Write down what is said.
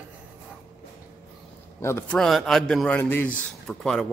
Now the front, I've been running these for quite a